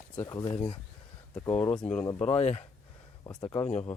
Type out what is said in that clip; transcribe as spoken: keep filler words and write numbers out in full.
Це коли він такого розміру набирає. Ось така в нього.